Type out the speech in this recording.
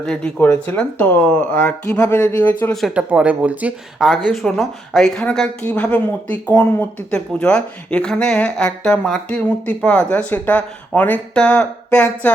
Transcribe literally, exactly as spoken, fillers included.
Ready করেছিলেন। তো কীভাবে রেডি হয়েছিল সেটা পরে বলছি, আগে শোনো এখানকার কীভাবে মূর্তি, কোন মূর্তিতে পুজো হয়। এখানে একটা মাটির মূর্তি পাওয়া যায়, সেটা অনেকটা প্যাঁচা।